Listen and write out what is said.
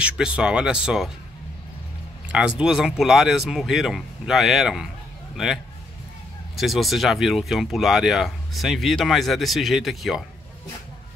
Pessoal, olha só. As duas ampulárias morreram, já eram, né? Não sei se vocês já viram que é ampulária sem vida, mas é desse jeito aqui, ó.